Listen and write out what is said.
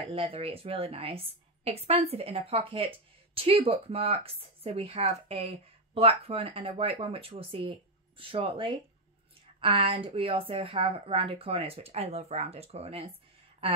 Leathery, it's really nice. Expansive inner pocket, two bookmarks. So we have a black one and a white one, which we'll see shortly. And we also have rounded corners, which I love rounded corners.